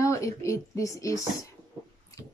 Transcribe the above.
If this is.